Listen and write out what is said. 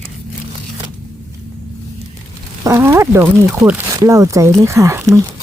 ป๊าดดอกนี้โคตรเล่าใจเลยค่ะมึง